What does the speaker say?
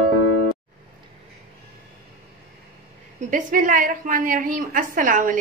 बिस्मिल्लाहिर्रहमानिर्रहीम। अस्सलाम।